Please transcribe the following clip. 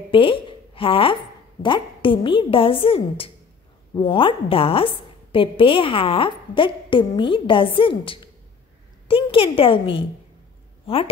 Pepe have that Timmy doesn't? What does Pepe have that Timmy doesn't? Think and tell me. What